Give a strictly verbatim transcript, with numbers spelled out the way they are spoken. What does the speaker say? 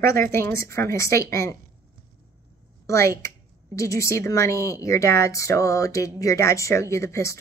Brother things from his statement, like, did you see the money your dad stole? Did your dad show you the pistol?